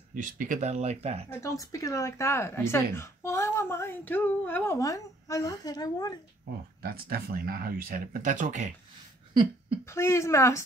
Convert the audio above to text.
You speak of that like that. I don't speak it like that. I said, You did. Well, I want mine too. I want one. I love it. I want it. Oh, that's definitely not how you said it, but that's okay. Please, Master.